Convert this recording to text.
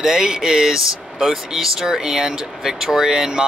Today is both Easter and Victoria and